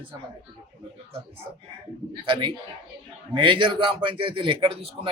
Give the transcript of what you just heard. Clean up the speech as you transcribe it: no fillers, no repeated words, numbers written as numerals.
చేశామని చెప్పి చెప్పుకునే ప్రయత్నం చేస్తారు. కానీ మేజర్ గ్రామ పంచాయతీలు ఎక్కడ తీసుకున్నా.